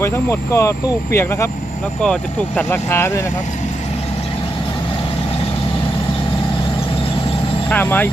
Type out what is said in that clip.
ทั้งหมดก็ตู้เปียกนะครับ แล้วก็จะถูกตัดราคาด้วยนะครับ ค่าไม้